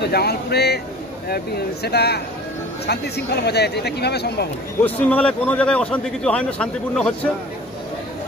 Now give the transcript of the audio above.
জামালপুরে সেটা শান্তি শৃঙ্খলা বজায় আছে, এটা কিভাবে সম্ভব হলো? পশ্চিমবাংলায় কোনো জায়গায় অশান্তি কিছু হয় না, শান্তিপূর্ণ হচ্ছে।